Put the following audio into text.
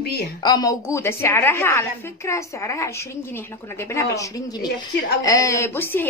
بيها. موجودة. سعرها على فكرة سعرها 20 جنيه، إحنا كنا جايبينها ب 20 جنيه. هي كتير قوي. بصي هي.